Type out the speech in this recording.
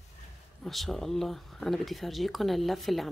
ما شاء الله. أنا بدي فرجيكم اللف اللي عم.